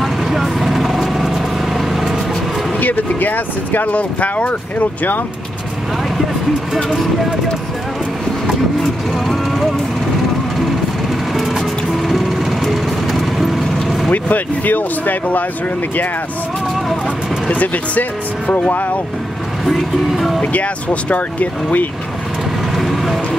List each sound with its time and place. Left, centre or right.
0.0 s vehicle: centre
2.8 s speech: left
3.9 s speech: left
6.7 s speech: centre
9.3 s speech: centre
11.3 s music: centre
14.1 s speech: left
17.5 s speech: left
19.6 s speech: centre
20.5 s speech: left
22.8 s vehicle: centre